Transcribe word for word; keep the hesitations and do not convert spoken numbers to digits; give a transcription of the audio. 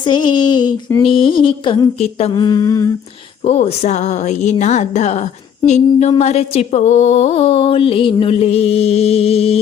నీకంకితం. ఓ సాయినాథ, నిన్ను మరచిపోలేనులే.